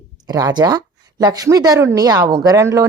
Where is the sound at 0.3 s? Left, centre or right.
Centre.